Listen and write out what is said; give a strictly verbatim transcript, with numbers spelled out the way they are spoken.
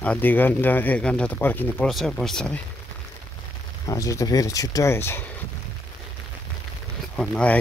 आधी घन्टा एक घन्टा त पर्खिनु पर्छ पर्छ है। आज त फेरि छिट्टो आएछ। फोन आयो।